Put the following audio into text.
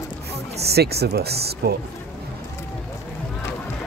Six of us, but.